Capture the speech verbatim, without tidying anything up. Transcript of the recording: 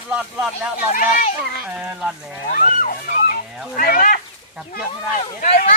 รอดรอดแล้วรอดแล้วเออรอดแล้วรอดแล้วรอดแล้ว จับเชือกให้ได้เอส